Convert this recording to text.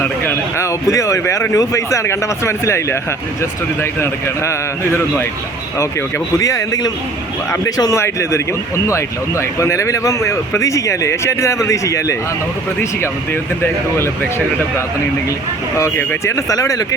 നടക്കുകയാണ്. ആ, പുതിയ വേറെ ന്യൂ ഫേസ് ആണ്, കണ്ട ഫസ്റ്റ് മനസ്സിലായില്ല. ജസ്റ്റ് ഒരു ഇതായിട്ട് നടക്കുകയാണ്. ഒന്നും ഇതിലൊന്നും ആയിട്ടില്ല. ഓക്കെ, അപ്പോൾ പുതിയ എന്തെങ്കിലും അപ്ഡേഷൻ ഒന്നും ആയിട്ടില്ല ഇതുവരെയ്ക്കും? ഒന്നും ആയിട്ടില്ല, ഒന്നും ആയിട്ടില്ല. അപ്പോൾ നിലവിലപ്പം പ്രതീക്ഷിക്കാം അല്ലേ? ഏഷ്യാനെറ്റ് തന്നെ പ്രതീക്ഷിക്കാം അല്ലേ? നമുക്ക് പ്രതീക്ഷിക്കാം, ദൈവത്തിന്റെ ഇതുപോലെ പ്രേക്ഷകരുടെ പ്രാർത്ഥനയുണ്ടെങ്കിൽ. ഓക്കെ, ചേട്ടന്റെ സ്ഥലം എവിടെ? ലൊക്കേഷൻ?